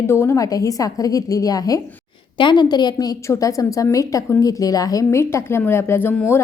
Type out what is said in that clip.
2 वाट्या ही साखर घेतलेली आहे. त्यानंतर यात मी एक छोटा चमचा मीठ टाकून घेतलेला आहे. मीठ टाकल्यामुळे आपला जो मोर